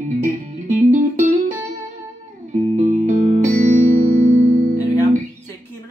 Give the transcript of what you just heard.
เห็นไหมครับเสียง clean มัน